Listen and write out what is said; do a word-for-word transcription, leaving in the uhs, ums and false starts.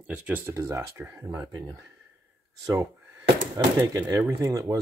It's just a disaster, in my opinion. So I've taken everything that was